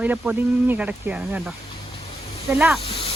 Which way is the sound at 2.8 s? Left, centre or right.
Centre.